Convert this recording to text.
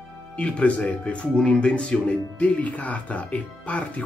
Il presepe fu un'invenzione delicata e particolare.